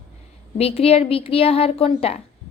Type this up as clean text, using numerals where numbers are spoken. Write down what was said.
বিক্রিয়ার বিক্রিয়া হার কোনটা?